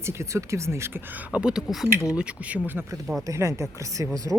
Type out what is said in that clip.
30% знижки. Або таку футболочку ще можна придбати. Гляньте, як красиво зроблено.